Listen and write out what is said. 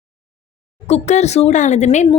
cooker சூடானதுமே